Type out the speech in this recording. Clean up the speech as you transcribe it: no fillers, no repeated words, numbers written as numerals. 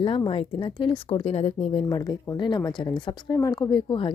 ಮಾಹಿತಿನ ತಿಳಿಸ್ಕೊಡ್ತೀನಿ. ಅದಕ್ಕೆ ನೀವೇನು ಮಾಡಬೇಕು ಅಂದರೆ ನಮ್ಮ ಚಾನಲ್ ಸಬ್ಸ್ಕ್ರೈಬ್ ಮಾಡ್ಕೋಬೇಕು. ಹಾಗೆ.